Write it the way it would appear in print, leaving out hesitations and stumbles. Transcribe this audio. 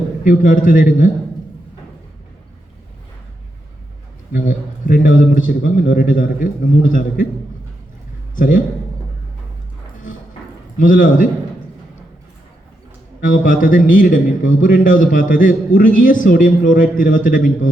டியூட்டில் அடுத்தது எடுங்க. நாங்கள் ரெண்டாவது முடிச்சிருக்கோம். இன்னும் ரெண்டு தான் இருக்குது, இன்னும் மூணு தான் இருக்குது. சரியா? முதலாவது நாங்கள் பார்த்தது நீரிட மின்பகுப்பு. ரெண்டாவது பார்த்தது உருகிய சோடியம் குளோரைட் திரவத்திட மின்பகுப்பு.